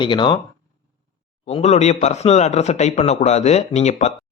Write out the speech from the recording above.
பண்ணிக்கணும். உங்களுடைய பர்சனல் அட்ரஸை டைப் பண்ணக்கூடாது. நீங்கள்.